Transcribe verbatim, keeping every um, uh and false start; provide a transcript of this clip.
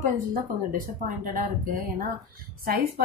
Pencil தான் கொஞ்சம் டிசப்பாயிண்டடாக இருக்குது. ஏன்னா சைஸ்.